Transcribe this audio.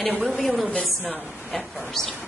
And it will be a little bit snug at first.